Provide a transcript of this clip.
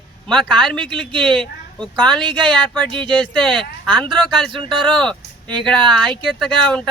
మా కార్మికులకి ఒక కాలనీగా ఏర్పాటు చేస్తే అందరూ కలిసి ఉంటారు, ఇక్కడ ఐక్యతగా ఉంటారు.